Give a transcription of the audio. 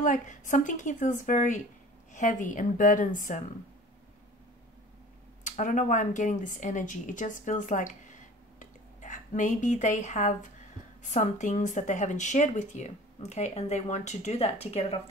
Like something here feels very heavy and burdensome. I don't know why I'm getting this energy. It just feels like maybe they have some things that they haven't shared with you, okay? And they want to do that to get it off.